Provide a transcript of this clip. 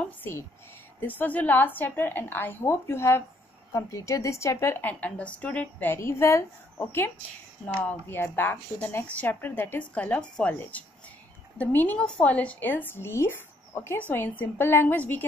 Seed. This was your last chapter and I hope you have completed this chapter and understood it very well. Okay, now we are back to the next chapter, that is color foliage. The meaning of foliage is leaf. Okay, so in simple language we can